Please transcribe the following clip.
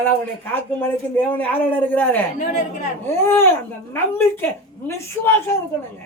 உன்னை காக்கும் மலைக்கும் தேவன் யாரோட இருக்கிறாரு? என்னோட இருக்கிறார். அந்த நம்பிக்கை விசுவாசம் இருக்கணுங்க.